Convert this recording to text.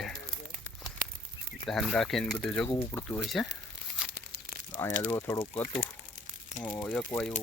ધ્યાન રાખીને બધું જગવું પડતું હોય છે. અહીંયા જો થોડુંક હતું એક વાયુ.